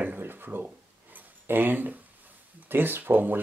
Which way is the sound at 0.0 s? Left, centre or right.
Right.